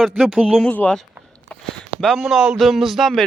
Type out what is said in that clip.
Dörtlü pullumuz var. Ben bunu aldığımızdan beri